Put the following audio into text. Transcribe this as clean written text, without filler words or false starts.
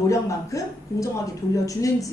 노력만큼 공정하게 돌려주는지.